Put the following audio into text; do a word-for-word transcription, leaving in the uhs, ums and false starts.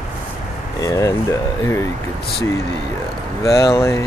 And uh, here you can see the uh, valley.